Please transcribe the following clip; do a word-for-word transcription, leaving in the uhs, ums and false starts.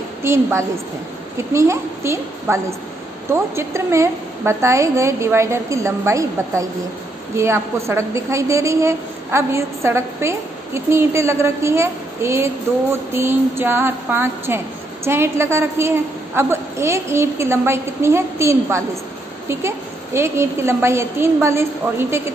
तीन बालिश्त है। कितनी है? तीन बालिश्त। तो चित्र में बताए गए डिवाइडर की लंबाई बताइए। ये आपको सड़क दिखाई दे रही है। अब इस सड़क पे कितनी ईंटें लग रखी है? एक, दो, तीन, चार, पाँच, छः, छः ईंट लगा रखी है। अब एक ईंट की लंबाई कितनी है? तीन बालिश्त। ठीक है, एक ईंट की लंबाई है तीन बालिश्त और ईंटें कितनी?